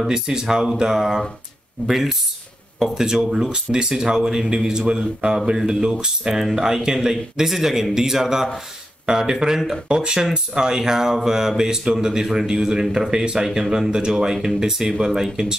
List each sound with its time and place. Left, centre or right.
0.1 s a man's voice: right